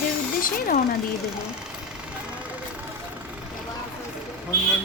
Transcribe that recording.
উদ্দেশ্যে রওনা দিয়ে দেবো।